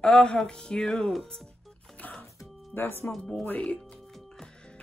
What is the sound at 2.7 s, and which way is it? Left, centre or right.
Speech, left.